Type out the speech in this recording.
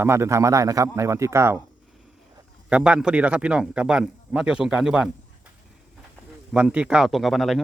ามารถเดินทางมาได้นะครับ ในวันที่ 9 กลับบ้านพอดีแล้วครับพี่น้องกลับบ้านมาเที่ยวสงกรานต์อยู่บ้าน วันที่ 9 ตรงกับวันอะไร?